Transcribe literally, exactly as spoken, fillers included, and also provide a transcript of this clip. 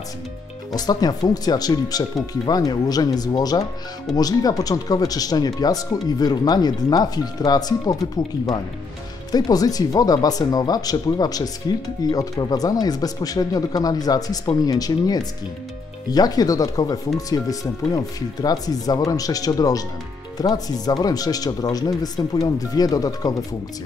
Ostatnia funkcja, czyli przepłukiwanie, ułożenie złoża, umożliwia początkowe czyszczenie piasku i wyrównanie dna filtracji po wypłukiwaniu. W tej pozycji woda basenowa przepływa przez filtr i odprowadzana jest bezpośrednio do kanalizacji z pominięciem niecki. Jakie dodatkowe funkcje występują w filtracji z zaworem sześciodrożnym? W filtracji z zaworem sześciodrożnym występują dwie dodatkowe funkcje.